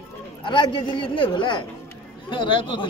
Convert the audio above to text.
आ राति जे देलियै तऽ नहि भेलै? रातिो।